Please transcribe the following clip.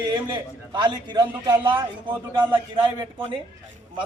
ఏం లే, ఖాళీ కిరణ్ దుకాణంలా ఇంకో దుకాణంలో కిరాయి పెట్టుకొని.